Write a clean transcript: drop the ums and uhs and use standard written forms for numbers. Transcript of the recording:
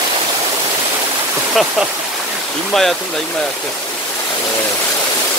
입마야트입니다. 입마야트. 예.